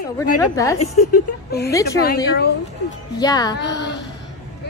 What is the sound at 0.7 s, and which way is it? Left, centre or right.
Speech, left.